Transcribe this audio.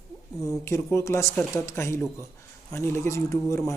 किरकोळ क्लास करतात काही लोक आणि लगेच यूट्यूबवर.